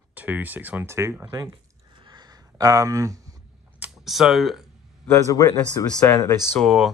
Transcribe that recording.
2612, I think. So there's a witness that was saying that they saw